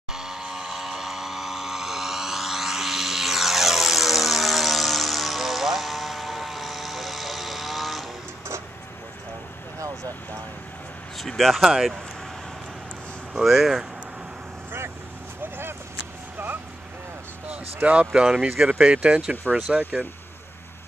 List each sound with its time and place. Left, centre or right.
0.1 s vehicle: centre
9.8 s vehicle: right
11.1 s a sound: centre
11.7 s speech: centre
13.3 s speech: centre
17.8 s speech: centre
19.4 s speech: right